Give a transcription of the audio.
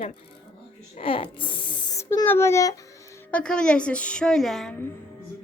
Evet. Bununla böyle bakabilirsiniz. Şöyle.